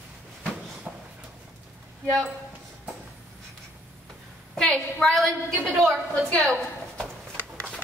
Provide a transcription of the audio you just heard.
Yep. Okay, Rylan, get the door. Let's go.